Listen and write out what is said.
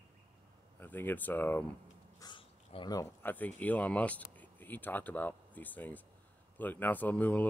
I think it's, I don't know. I think Elon Musk, he talked about these things. Look, now it's all moving a little.